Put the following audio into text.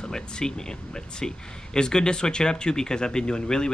Let's see, man. Let's see. It's good to switch it up too because I've been doing really,